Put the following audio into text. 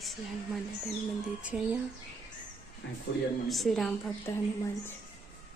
શ્રી હનુમાન દાદાનું મંદિર છે અહીંયા. શ્રી રામ ભક્ત હનુમાન છે.